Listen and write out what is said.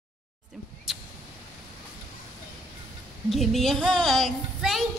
Give me a hug. Thank